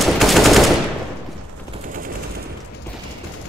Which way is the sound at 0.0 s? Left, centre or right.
Centre.